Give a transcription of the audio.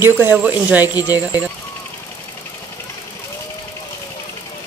Video को है वो एंजॉय कीजिएगा।